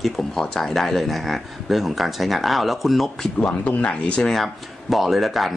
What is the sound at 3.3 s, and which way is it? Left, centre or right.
Speech, left.